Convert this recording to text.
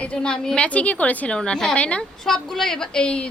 এই জন্য আমি ম্যাচিংই করেছেন ওনাটা, তাই না? সবগুলো এই।